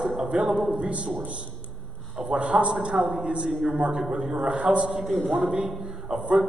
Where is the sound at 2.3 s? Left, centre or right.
Right.